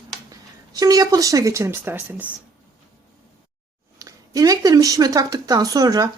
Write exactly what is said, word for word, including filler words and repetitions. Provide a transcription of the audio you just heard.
Şimdi yapılışına geçelim isterseniz. İlmeklerimi şişime taktıktan sonra